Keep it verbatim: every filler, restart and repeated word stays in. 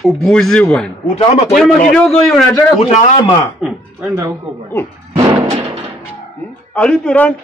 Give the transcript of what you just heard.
Upuzi bwana. Utahama kwa hii plot. Nyama kidogo hiyo unataka ku... Utahama. Mm, kwenda huko bwana. Mm. Mm. Alipi rent.